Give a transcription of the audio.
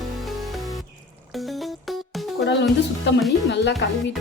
குடல் வந்து சுத்தம் பண்ணி நல்லா கழுவிட்டு.